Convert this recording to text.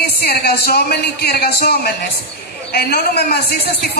Οι εργαζόμενοι και οι εργαζόμενες. Ενώνουμε μαζί σας τη